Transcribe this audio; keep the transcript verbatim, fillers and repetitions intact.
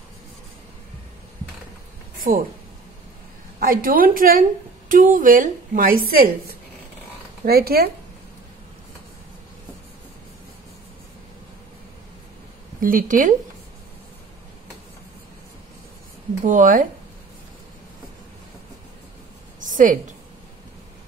Four. I don't run too well myself. Right here. Little boy said.